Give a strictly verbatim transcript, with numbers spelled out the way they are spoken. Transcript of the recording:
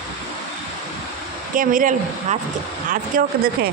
કેમ હિરલ, હાથ હાથ કેવો દુખે?